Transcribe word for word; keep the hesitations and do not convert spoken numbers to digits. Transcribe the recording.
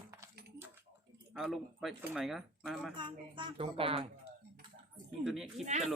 เอาลงไปตรงไหนคะมามา ตรงกลาง นี่ตัวนี้คลิปจะหลุด